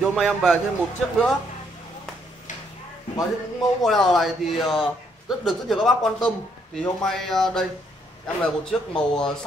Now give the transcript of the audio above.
Hôm nay em về thêm một chiếc nữa. Và những mẫu model này thì rất được rất nhiều các bác quan tâm. Thì hôm nay đây em về một chiếc màu.